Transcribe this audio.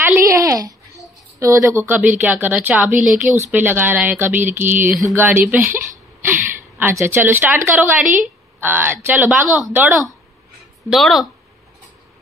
लिए है। तो देखो कबीर क्या कर रहा है, चाबी लेके उस पे लगा रहा है कबीर की गाड़ी पे। अच्छा चलो स्टार्ट करो गाड़ी। चलो भागो, दौड़ो दौड़ो।